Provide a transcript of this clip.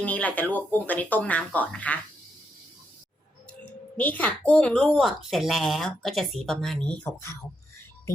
ทีนี้เราจะลวกกุ้งตอนนี้ต้มน้ำก่อนนะคะ นี่ค่ะ กุ้งลวกเสร็จแล้วก็จะสีประมาณนี้ขาวๆ